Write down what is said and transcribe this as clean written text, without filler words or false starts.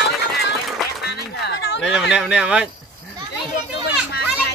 នេះម្នាក់ម្នាក់ហ្មង។